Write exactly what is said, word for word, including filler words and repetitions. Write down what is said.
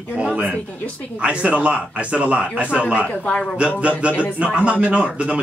Call You're not in. speaking. You're speaking for I said a lot. I said a lot. I said a You're trying to lot. make a viral moment, the, the, the, the, no, and it's not going I'm not. No, to work. the, the.